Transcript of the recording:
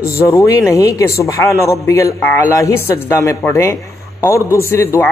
ज़रूरी नहीं कि सुब्हान रब्बियल आला ही सजदा में पढ़ें और दूसरी दुआ।